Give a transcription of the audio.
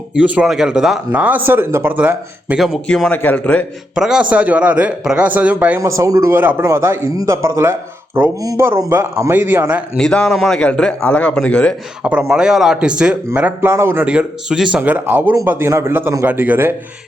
யூஸ்ஃபுல்லான கேரக்டர் தான். நாசர் இந்த படத்தில் மிக முக்கியமான கேரக்டர். பிரகாஷ் ராஜ் வராரு. பிரகாஷ் ராஜும் பயங்கரமாக சவுண்ட் விடுவார் அப்படின்னு பார்த்தா இந்த படத்தில் ரொம்ப ரொம்ப அமைதியான நிதானமான கேரக்டர் அழகாக பண்ணிருக்காரு. அப்புறம் மலையாள ஆர்டிஸ்ட்டு மிரட்டலான ஒரு நடிகர் சுஜி சங்கர், அவரும் பார்த்தீங்கன்னா வில்லத்தனம் காட்டியிருக்காரு.